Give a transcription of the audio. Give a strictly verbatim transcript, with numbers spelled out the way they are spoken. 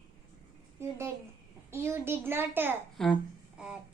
You did you did not uh,